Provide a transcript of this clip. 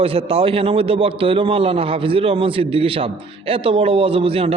হয়েছে, তাও এখানের মধ্যে বক্তা হইল মাওলানা হাফিজুর রহমান সিদ্দিকী সাহেব। এত বড় ওয়াজ বুঝি।